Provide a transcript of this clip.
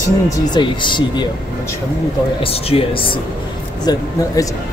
清净机这一系列，我们全部都有 SGS 认那 S。